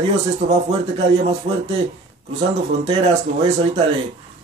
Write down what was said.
Dios, esto va fuerte, cada día más fuerte, cruzando fronteras, como ves ahorita.